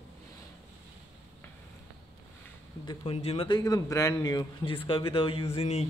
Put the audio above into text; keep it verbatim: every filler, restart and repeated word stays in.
देखो जी, मतलब एकदम ब्रांड न्यू, जिसका भी तो यूज़ ही नहीं।